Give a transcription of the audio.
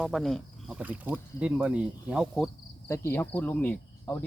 บัดนี้ เฮาก็สิขุดดินบ่นี่ที่เฮาขุดแต่กี้เฮาขุดหลุมนี่เอา